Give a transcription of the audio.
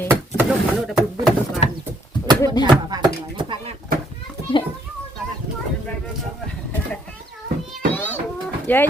ลกมาโลดแต่บึ้นบึ้นบึ้นบาน คนชาวผ่านหน่อยยังพักนั่น เย้.